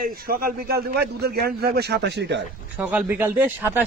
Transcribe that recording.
সকাল বিকাল দিয়ে ভাই দুধের গ্যারান্টি থাকবে 27 লিটার। সকাল বিকাল দিয়ে 27।